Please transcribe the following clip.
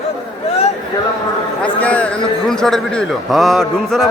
আজকে drone শটের video হইলো। হ্যাঁ, ডুমসারা।